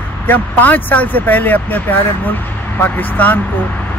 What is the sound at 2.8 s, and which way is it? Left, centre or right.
Speech, left.